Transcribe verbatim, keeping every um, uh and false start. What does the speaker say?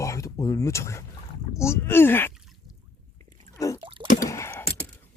와, 오늘 놓쳐 그냥.